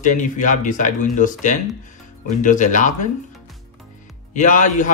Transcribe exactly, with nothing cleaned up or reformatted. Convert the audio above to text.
ten, if you have decide Windows ten, Windows eleven. Yeah, you have.